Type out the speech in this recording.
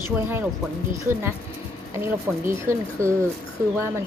ช่วยให้หลบฝนดีขึ้นนะ อันนี้หลบฝนดีขึ้นคือว่ามัน